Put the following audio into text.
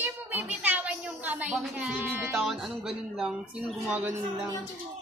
Hindi mo bibitawan yung kamay niya. Bakit hindi bibitawan? Anong ganun lang? Sinong gumaganon lang?